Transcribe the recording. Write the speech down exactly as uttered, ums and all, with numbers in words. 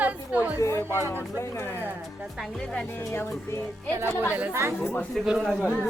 बोलते, ऑनलाईन आहे. चांगले झाले यावर्षी. त्याला बोलायला सांग. मस्ती करू नका.